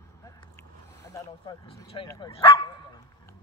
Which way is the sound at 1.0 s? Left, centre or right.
Centre.